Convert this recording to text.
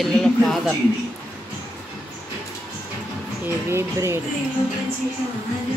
పిల్లల father. Heavy breed.